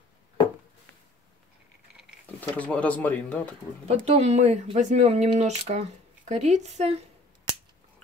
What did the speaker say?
Это розмарин, да? Такой? Потом мы возьмем немножко корицы.